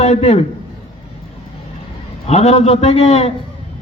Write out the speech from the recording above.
ಇದ್ದೇವೆ. ಅದರ ಜೊತೆಗೆ.